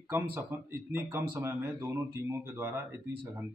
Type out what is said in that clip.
इतनी कम समय में दोनों टीमों के द्वारा इतनी सघनता।